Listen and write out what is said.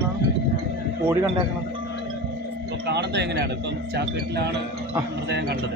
Body കണ്ടേക്കണത്. ഇപ്പൊ കാണുന്നത് എങ്ങനെയാണ്? ഇപ്പം ചാക്കെട്ടിലാണ് മൃതദേഹം കണ്ടത്.